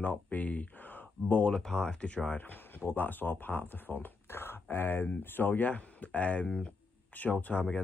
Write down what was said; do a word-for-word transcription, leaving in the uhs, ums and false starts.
Not be born apart if they tried, but that's all part of the fun. Um, so yeah, um, showtime again.